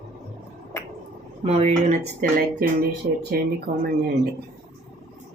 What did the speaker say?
మా వీడియో నచ్చితే లైక్ చేయండి, షేర్ చేయండి, కామెంట్ చేయండి.